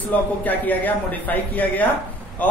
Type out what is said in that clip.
Law को क्या किया गया, मॉडिफाई किया गया।